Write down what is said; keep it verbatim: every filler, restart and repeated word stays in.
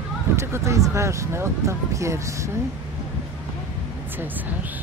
Dlaczego to jest ważne? Otton pierwszy, cesarz.